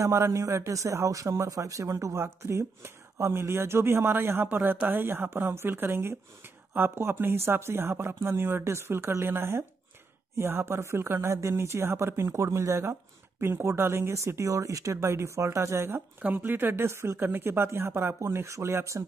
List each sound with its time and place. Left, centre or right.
0.0 s a man's voice: right
2.1 s speech: right
16.2 s speech: right